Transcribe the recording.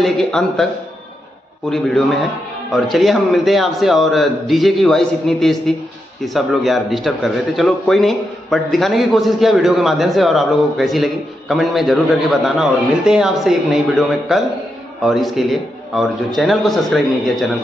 लेके अंत तक पूरी वीडियो में है। और चलिए हम मिलते हैं आपसे। और डीजे की वॉइस इतनी तेज़ थी कि सब लोग यार डिस्टर्ब कर रहे थे, चलो कोई नहीं, बट दिखाने की कोशिश किया वीडियो के माध्यम से। और आप लोगों को कैसी लगी कमेंट में ज़रूर करके बताना। और मिलते हैं आपसे एक नई वीडियो में कल। और इसके लिए और जो चैनल को सब्सक्राइब नहीं किया चैनल।